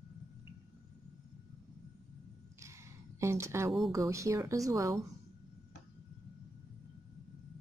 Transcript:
And I will go here as well.